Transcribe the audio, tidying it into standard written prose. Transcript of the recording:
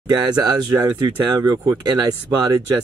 Guys, I was driving through town real quick and I spotted Jess.